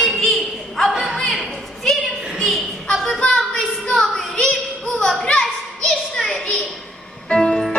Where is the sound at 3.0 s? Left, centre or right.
Centre.